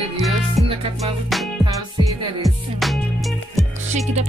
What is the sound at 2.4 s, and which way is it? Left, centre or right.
Music, centre.